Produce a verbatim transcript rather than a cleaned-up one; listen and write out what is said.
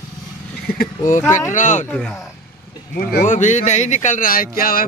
वो पेट्रोल वो भी नहीं निकल रहा है, क्या है।